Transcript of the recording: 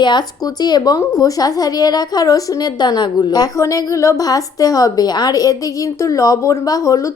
পেঁয়াজ কুচি এবং খোসা ছাড়িয়ে রাখা রসুনের দানাগুলো। এখন এগুলো ভাজতে হবে। আর এতে কিন্তু লবণ বা হলুদ।